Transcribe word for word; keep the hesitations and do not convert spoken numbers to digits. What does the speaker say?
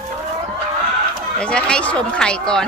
เดี๋ยวจะให้ชมไข่ก่อน